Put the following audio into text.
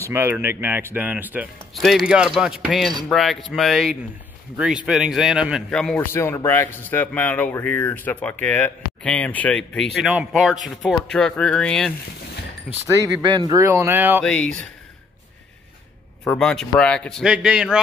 Some other knickknacks done and stuff. Stevie got a bunch of pins and brackets made and grease fittings in them, and got more cylinder brackets and stuff mounted over here and stuff like that. Cam shaped piece. You know, parts for the fork truck rear end. And Stevie been drilling out these for a bunch of brackets. Big D and